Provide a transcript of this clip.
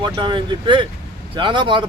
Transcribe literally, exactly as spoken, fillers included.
పడ్డామని చెప్పి చాలా బాధ.